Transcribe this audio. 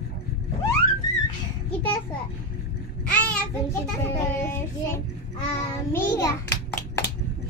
Kita sa ay, ako kita sa person. Amiga.